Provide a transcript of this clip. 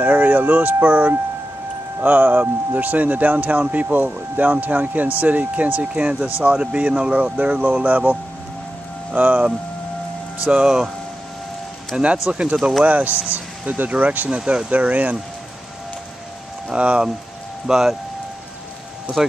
Area, Lewisburg. They're saying the downtown people, downtown Kansas City, Kansas, ought to be in their low level. And that's looking to the west, to the direction that they're in. But looks like